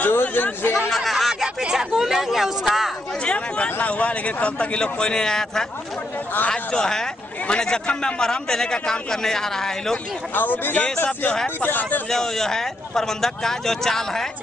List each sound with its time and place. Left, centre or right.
0.0 s speech: left
0.8 s speech: centre
1.4 s a sound: centre
3.3 s a sound: left
3.8 s a man's voice: left; by 9.9 s centre
10.3 s speech: left
12.1 s a man's voice: centre